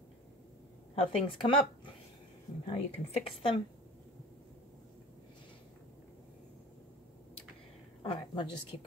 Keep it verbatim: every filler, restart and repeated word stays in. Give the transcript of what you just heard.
How things come up and how you can fix them. All right, we'll just keep